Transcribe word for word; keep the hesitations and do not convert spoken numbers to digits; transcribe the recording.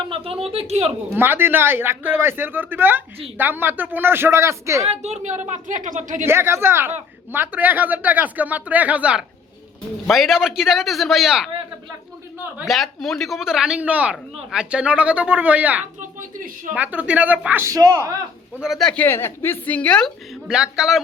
না তখন ওদের কি করবো? মাদি নাই, রাগ করে ভাই সেল করে দিবে। জি। দাম মাত্র পনেরোশো টাকা আজকে। হ্যাঁ, দৌড় মিয়া, ওরা মাত্র এক হাজার টাকা দিয়ে। এক হাজার, মাত্র এক হাজার টাকা আজকে, মাত্র এক হাজার। ভাই, এটা আবার কি দেখাইতেছেন ভাইয়া? ভাই, একটা ব্ল্যাক মুন্ডির নর ভাই। ব্ল্যাক মুন্ডি কবুতর, রানিং নর। নর। আচ্ছা, নটা কত পড়বে ভাইয়া? মাত্র পঁয়ত্রিশশো। মাত্র তিন হাজার পাঁচশো। হ্যাঁ। বন্ধুরা দেখেন, এক piece single black colour.